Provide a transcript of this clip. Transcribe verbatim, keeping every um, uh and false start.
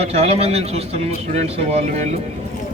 చాలా మందిని చూస్తున్నాము, స్టూడెంట్స్ వాళ్ళు వీళ్ళు.